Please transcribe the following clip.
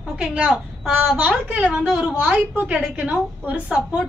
ஓகேங்களா? வாழ்க்கையில வந்து ஒரு வாய்ப்பு கிடைக்கணும், ஒரு சப்போர்ட்.